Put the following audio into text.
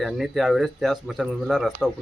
त्यांनी त्यावेळेस त्या स्मशानभूमीला रस्ता उपलब्ध.